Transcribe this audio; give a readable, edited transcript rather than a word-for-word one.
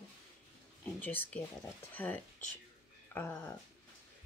And just give it a touch of.